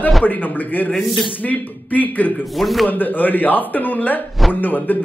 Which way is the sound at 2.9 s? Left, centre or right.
Left.